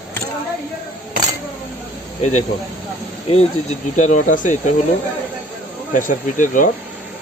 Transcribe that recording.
এই দেখো, এই যে দুটা রড আছে, এটা হলো প্রেসার ফিটের রড।